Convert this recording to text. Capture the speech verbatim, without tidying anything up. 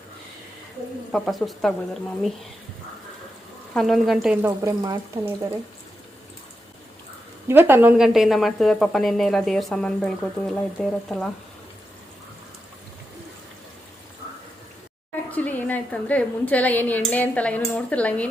ಪಾಪ ಸುಸ್ತಾಗ್ಬಿಡಿದಾರೆ ಮಮ್ಮಿ. ಹನ್ನೊಂದು ಗಂಟೆಯಿಂದ ಒಬ್ಬರೇ ಮಾಡ್ತಾನೆ ಇದ್ದಾರೆ. ಇವತ್ತು ಹನ್ನೊಂದು ಗಂಟೆಯಿಂದ ಮಾಡ್ತಿದ್ದಾರೆ ಪಾಪ. ನಿನ್ನೆ ಎಲ್ಲ ದೇವ್ರ ಸಾಮಾನು ಬೆಳಗೋದು ಎಲ್ಲ ಇದ್ದೇ ಇರುತ್ತಲ್ಲ. ಆ್ಯಕ್ಚುಲಿ ಏನಾಯ್ತಂದರೆ, ಮುಂಚೆ ಎಲ್ಲ ಏನು ಎಣ್ಣೆ ಅಂತೆಲ್ಲ ಏನು ನೋಡ್ತಿರಲ್ಲ.